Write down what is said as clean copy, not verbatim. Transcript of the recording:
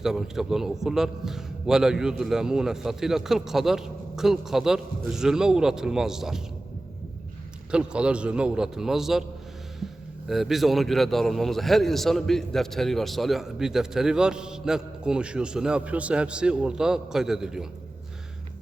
Kitaplarını okurlar. Ve la yuzlemune fatila, kıl kadar zulme uğratılmazlar. Kıl kadar zulme uğratılmazlar. Biz de ona göre davranmamız. Her insanın bir defteri var. Salih bir defteri var. Ne konuşuyorsa, ne yapıyorsa hepsi orada kaydediliyor.